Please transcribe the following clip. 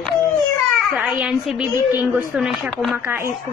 So, ayan, si Bibi King gusto na siya kumakain.